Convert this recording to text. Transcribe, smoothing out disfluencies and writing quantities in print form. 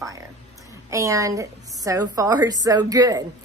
And so far, so good.